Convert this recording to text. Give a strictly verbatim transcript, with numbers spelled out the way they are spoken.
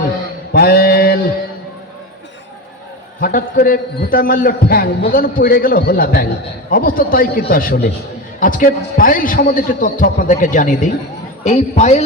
পায়েল হঠাৎ করে গুতা মারল ঠ্যাং, বোঝানো পড়ে গেল হোলা ব্যাং। অবস্থা তাই কিন্তু আসলে। আজকে পায়েল সম্বন্ধে একটি তথ্য আপনাদেরকে জানিয়ে দিই। এই পায়েল।